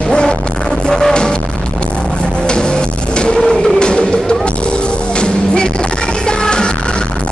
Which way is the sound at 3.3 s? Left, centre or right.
Centre.